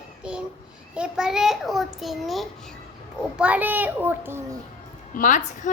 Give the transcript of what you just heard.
তিন, এপারে ও তিনি, ওপারে ও তিনি। মাঝখানে।